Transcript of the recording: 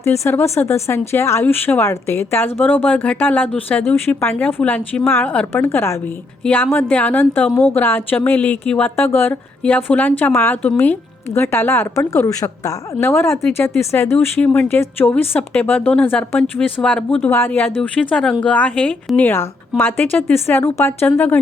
सर्व सदस्यांचे आयुष्य वाढते. त्याचबरोबर घटाला दुसऱ्या दिवशी पांढऱ्या फुलांची माळ अर्पण करावी. यामध्ये अनंत, मोगरा, चमेली किंवा तगर या फुलांच्या माळा तुम्ही घटाला अर्पण करू शकता. नवरात्रीच्या तिसऱ्या दिवशी म्हणजेच 24 सप्टेंबर 2025 वार बुधवार या दिवशीचा रंग आहे निळा. मातेच्या तिसऱ्या रूपात चंद्रघंटा.